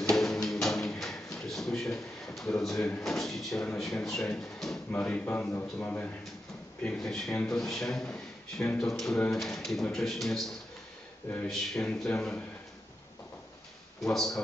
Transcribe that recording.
Wierni, miłowani w Chrystusie, drodzy czciciele Najświętszej Maryi Panny, oto mamy piękne święto dzisiaj, święto, które jednocześnie jest świętem łaskawości.